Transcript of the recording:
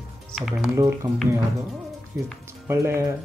So Bengaluru ಕಂಪ್ನಿಯವರು ಇದು ಒಳ್ಳೆಯ.